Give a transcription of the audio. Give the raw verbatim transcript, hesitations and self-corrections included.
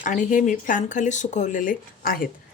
आणि हे मी फॅनखाली सुकवलेले आहेत.